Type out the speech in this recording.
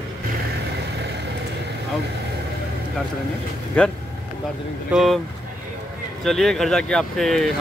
अब घर चलेंगे। घर दार्जिलिंग तो चलिए घर जाके आपसे।